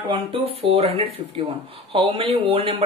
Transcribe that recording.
1 to 451. How many whole numbers?